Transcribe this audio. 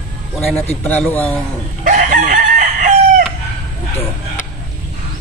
Unahin natin panalo ang ano. Ito.